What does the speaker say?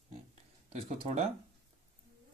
तो इसको थोड़ा।